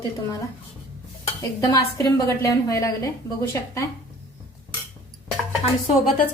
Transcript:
ते तुम्हाला एकदम आईस्क्रीम बघटल्याने व्हायला लागले, बघू शकताय. आणि सोबतच.